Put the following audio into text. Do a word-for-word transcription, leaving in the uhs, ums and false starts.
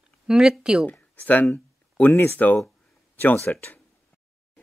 मृत्यु। सन उन्नीस सौ चौंसठ।